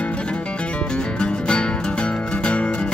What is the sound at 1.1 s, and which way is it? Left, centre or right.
Music, centre.